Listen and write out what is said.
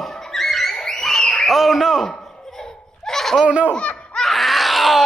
Oh no! Oh no! Ow!